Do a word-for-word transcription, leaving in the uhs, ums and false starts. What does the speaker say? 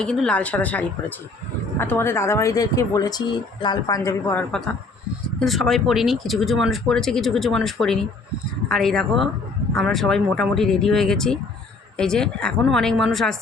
কিন্তু লাল সাদা শাড়ি পরেছি। আর তোমাদের দাদাভাইদেরকে বলেছি লাল পাঞ্জাবি পরার কথা, কিন্তু সবাই পরিনি, কিছু কিছু মানুষ পরেছে, কিছু কিছু মানুষ পরিনি। আর এই দেখো আমরা সবাই মোটামুটি রেডি হয়ে গেছি। এই যে এখনও অনেক মানুষ আসছে।